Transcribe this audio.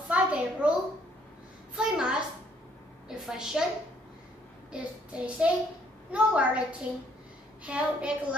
Five rule, famous, the fashion, distancing, no writing, health.